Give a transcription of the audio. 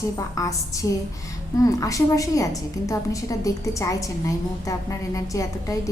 বা আসছে, আশেপাশেই আছে, কিন্তু আপনি সেটা দেখতে চাইছেন না। এই মুহূর্তে আপনার এনার্জি এতটাই।